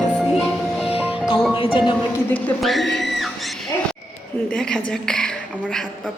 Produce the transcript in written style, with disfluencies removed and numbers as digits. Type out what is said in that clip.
আল্লাহ জানে আমরা কি দেখতে পাই। দেখা যাক, আমার হাত পা।